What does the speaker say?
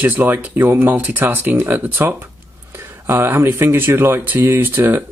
Is like your multitasking at the top. How many fingers you'd like to use to